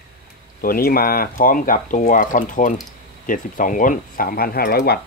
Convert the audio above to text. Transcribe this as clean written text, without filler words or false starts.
ตัวนี้มาพร้อมกับตัว control 72 โวลต์ 3,500 วัตต์